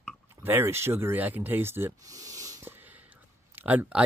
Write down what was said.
Very sugary, I can taste it. I